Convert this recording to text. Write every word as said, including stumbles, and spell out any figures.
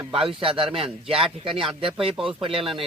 बावीसच्या दरम्यान ज्या ठिकाणी अद्यापही पाऊस पडलेला नाही.